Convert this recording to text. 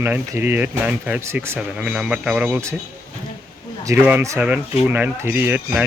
9389567। আমি নাম্বারটা আবার বলছি, 0172938 9।